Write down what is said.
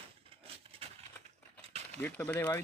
Bit તો બધા વાવી.